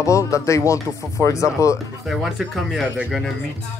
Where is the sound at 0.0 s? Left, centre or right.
Left.